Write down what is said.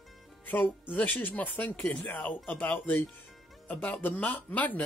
So this is my thinking now about the magnet.